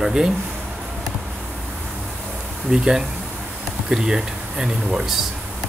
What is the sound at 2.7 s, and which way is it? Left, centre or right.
Speech, centre.